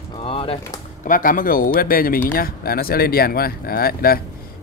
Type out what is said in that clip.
Đó, đây. Các bác cắm vào cái ổ USB nhà mình nhá, là nó sẽ lên đèn qua này. Đấy, đây.